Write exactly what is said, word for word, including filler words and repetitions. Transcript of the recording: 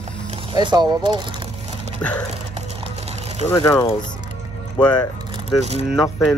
It's horrible. At McDonald's, where there's nothing.